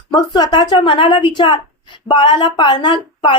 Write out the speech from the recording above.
मग स्वतःच्या मनाला विचार, बाळाला पाळणा.